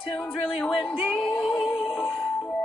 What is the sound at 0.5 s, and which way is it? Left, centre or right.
Speech, centre.